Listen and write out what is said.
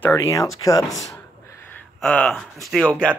30-ounce cups. Still got